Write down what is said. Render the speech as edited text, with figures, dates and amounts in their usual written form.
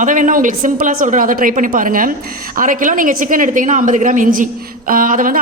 அதை வேணால் உங்களுக்கு சிம்பிளாக சொல்கிறேன், அதை ட்ரை பண்ணி பாருங்கள். அரை கிலோ நீங்கள் சிக்கன் எடுத்தீங்கன்னா 50 கிராம் இஞ்சி, அதை வந்து.